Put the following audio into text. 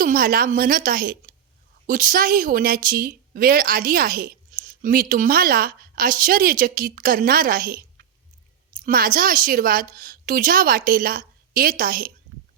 तुम्हाला म्हणत आहेत, उत्साही होण्याची वेळ आली आहे. मी तुम्हाला आश्चर्यचकित करणार आहे. माझा आशीर्वाद तुझ्या वाटेला येत आहे.